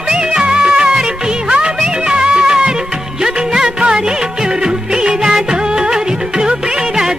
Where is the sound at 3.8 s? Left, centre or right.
Right.